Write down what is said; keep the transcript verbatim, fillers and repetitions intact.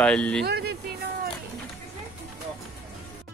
Belli. Guarda i pinoli.